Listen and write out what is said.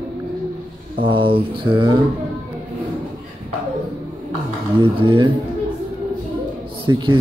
6, 7, 8.